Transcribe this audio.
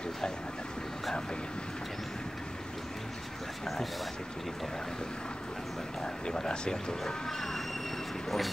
Desa yang ada di Gunung Gamping ini. Nah, ini masih di Gunung Gamping. Nah, terima kasih untuk.